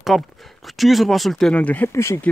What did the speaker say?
아까 그쪽에서 봤을 때는 좀 햇빛이 있긴.